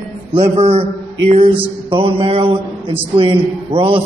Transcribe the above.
liver, ears, bone marrow, and spleen were all